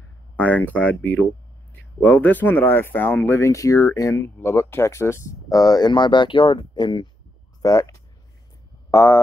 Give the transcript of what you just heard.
Ironclad beetle. Well, this one that I have found living here in Lubbock, Texas, in my backyard, in fact.